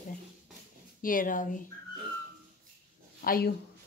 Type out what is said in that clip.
ये रहा अभी आयु।